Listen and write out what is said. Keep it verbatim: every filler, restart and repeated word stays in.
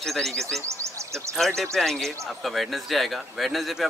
अच्छे तरीके से। जब थर्ड डे पे आएंगे, आपका वेडनेसडे आएगा, वेडनेसडे पे।